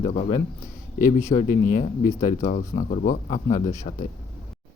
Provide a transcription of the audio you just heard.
পাবেন, এ বিষয়টি নিয়ে বিস্তারিত আলোচনা করব আপনাদের সাথে।